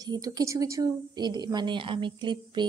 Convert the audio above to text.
যেহেতু কিছু কিছু মানে আমি ক্লিপ।